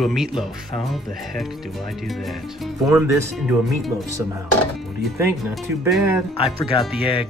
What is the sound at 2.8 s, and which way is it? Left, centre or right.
Speech, centre.